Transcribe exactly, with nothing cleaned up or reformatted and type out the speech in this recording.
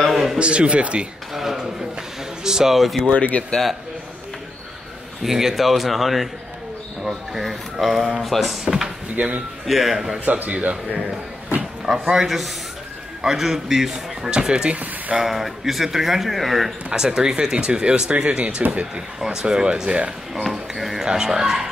It's two fifty. So if you were to get that, you can get those in a hundred. Okay. Uh, Plus, you get me? Yeah, I got It's up to you though. Yeah. I'll probably just, I'll do these for two fifty? Uh, you said three hundred or? I said three fifty, two. It was three fifty and two fifty. Oh, That's what it was, yeah. Okay. Cash wise.